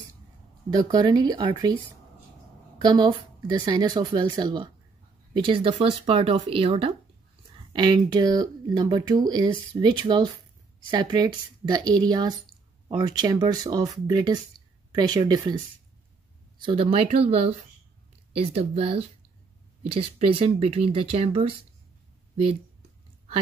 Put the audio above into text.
The coronary arteries come off the sinus of Valsalva, which is the first part of aorta. And number two is which valve separates the areas or chambers of greatest pressure difference. So the mitral valve is the valve which is present between the chambers with